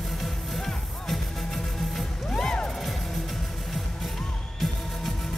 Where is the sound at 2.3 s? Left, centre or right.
Centre.